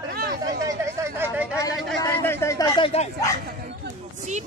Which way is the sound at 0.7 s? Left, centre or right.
Centre.